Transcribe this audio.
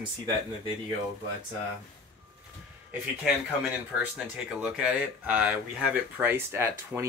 See that in the video, but if you can come in person and take a look at it, we have it priced at 20.